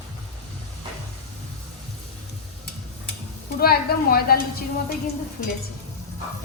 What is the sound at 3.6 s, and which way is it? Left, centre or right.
Speech, left.